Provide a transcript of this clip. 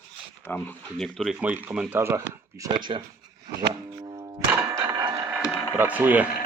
Tam w niektórych moich komentarzach piszecie, że pracuję.